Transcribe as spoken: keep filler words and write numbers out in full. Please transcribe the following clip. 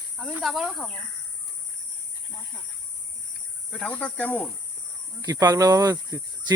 আমি কিন্তু আবারও খাবো। মশা। এই ঠাকুরটা কেমন? কি পাগলা বাবা।